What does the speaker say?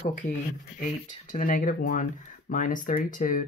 Key, 8 to the negative 1 minus 32.